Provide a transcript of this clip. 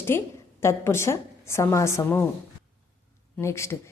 తత్పురుష సమాసము. నెక్స్ట్.